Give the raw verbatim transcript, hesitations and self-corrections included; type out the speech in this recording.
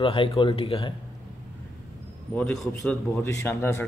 High quality का है, बहुत ही खूबसूरत, बहुत ही शानदार।